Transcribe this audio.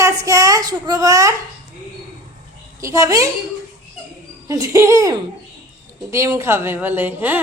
আজকে শুক্রবার কি খাবি? ডিম, ডিম খাবে বলে। হ্যাঁ।